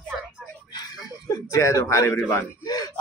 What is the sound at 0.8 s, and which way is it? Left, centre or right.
Speech, left.